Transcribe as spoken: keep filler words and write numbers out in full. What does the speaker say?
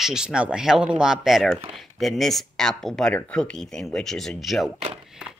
She smells a hell of a lot better than this apple butter cookie thing, which is a joke.